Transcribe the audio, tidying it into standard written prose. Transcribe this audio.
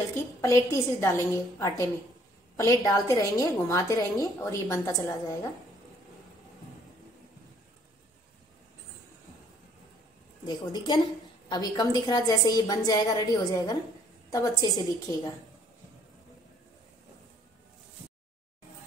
हल्की प्लेट से डालेंगे आटे में, प्लेट डालते रहेंगे, घुमाते रहेंगे और ये बनता चला जाएगा। देखो दिख गया ना, अभी कम दिख रहा है, जैसे ये बन जाएगा, रेडी हो जाएगा ना, तब अच्छे से दिखेगा।